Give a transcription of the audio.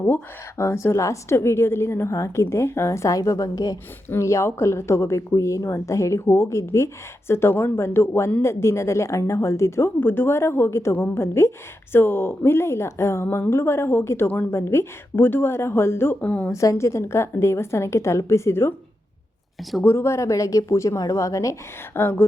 So last ವಿಡಿಯೋದಲ್ಲಿ ನಾನು ಹಾಕಿದ್ದೆ, ಸಾಯಿಬಾಬಂಗೆ ಯಾವ ಕಲರ್ ತೊಗೋಬೇಕು ಏನು ಅಂತ ಹೇಳಿ ಹೋಗಿದ್ವಿ. ಸೊ ತೊಗೊಂಡು ಬಂದು ಒಂದು ದಿನದಲ್ಲೇ ಅಣ್ಣ ಹೊಲಿದಿದ್ರು. ಬುಧವಾರ ಹೋಗಿ ತೊಗೊಂಡ್ಬಂದ್ವಿ. ಸೊ ಇಲ್ಲ ಇಲ್ಲ, ಮಂಗಳವಾರ ಹೋಗಿ ತೊಗೊಂಡು ಬಂದ್ವಿ. ಬುಧವಾರ ಹೊಲಿದು ಸಂಜೆ ತನಕ ದೇವಸ್ಥಾನಕ್ಕೆ ತಲುಪಿಸಿದರು. ಸೊ ಗುರುವಾರ ಬೆಳಗ್ಗೆ ಪೂಜೆ ಮಾಡುವಾಗಲೇ.